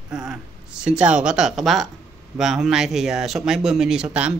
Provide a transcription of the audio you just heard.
Xin chào tất cả các bác. Và hôm nay thì shop máy bơm mini 68.